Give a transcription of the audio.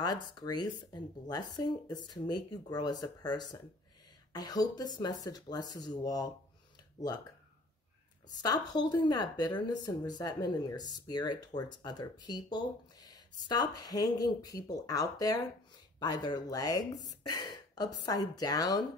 God's grace and blessing is to make you grow as a person. I hope this message blesses you all. Look, stop holding that bitterness and resentment in your spirit towards other people. Stop hanging people out there by their legs upside down.